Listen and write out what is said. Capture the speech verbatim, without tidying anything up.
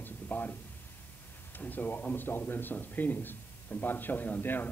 Of the body. And so almost all the Renaissance paintings from Botticelli on down.